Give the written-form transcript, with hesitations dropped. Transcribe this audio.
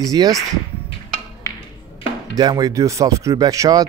Easiest. Then we do soft screw back shut.